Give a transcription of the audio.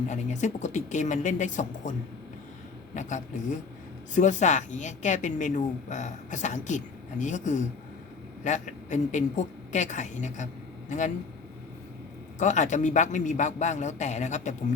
อะไรเงี้ยซึ่งปกติเกมมันเล่นได้ 2 คน นะครับ หรือซึบาสะอย่างเงี้ยแก้เป็นเมนูภาษาอังกฤษ อันนี้ก็คือ และเป็นพวกแก้ไขนะครับดังนั้น ก็อาจจะมีบั๊กไม่มีบั๊กบ้างแล้วแต่นะครับ แต่ผม